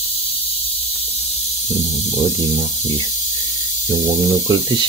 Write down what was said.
어디 뭐, 영광 끓듯이.